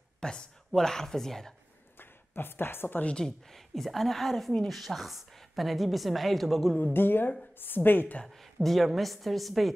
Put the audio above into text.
بس، ولا حرف زيادة. بفتح سطر جديد. إذا أنا عارف مين الشخص بناديه باسم عيلته، بقول له dear سبيتا، dear Mister سبيتا.